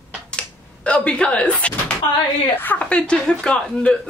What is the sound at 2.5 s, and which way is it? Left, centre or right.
A woman's voice, left.